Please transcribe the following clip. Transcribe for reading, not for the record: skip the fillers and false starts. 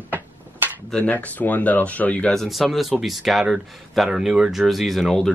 The next one that I'll show you guys, and some of this will be scattered that are newer jerseys and older